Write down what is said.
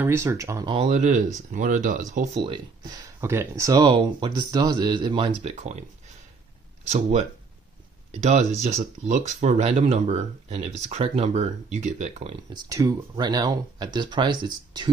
Research on all it is and what it does, hopefully. Okay, so what this does is it mines Bitcoin. So what it does is just it looks for a random number, and if it's the correct number, you get Bitcoin. It's two right now at this price. It's